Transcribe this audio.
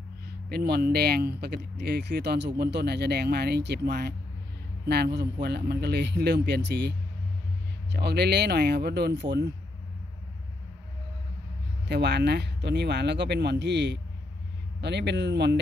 เป็นหม่อนแดงปกติคือตอนสุกบนต้นอาจจะแดงมากนี่เก็บมา นานพอสมควรแล้วมันก็เลยเริ่มเปลี่ยนสี จะออกเละๆหน่อยครับเพราะโดนฝน แต่หวานนะตัวนี้หวานแล้วก็เป็นหม่อนที่ ตอนนี้เป็นหม่อน